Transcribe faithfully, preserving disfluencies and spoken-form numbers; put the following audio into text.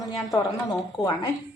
ഞാൻ തുറന്ന് നോക്കുവാണേ.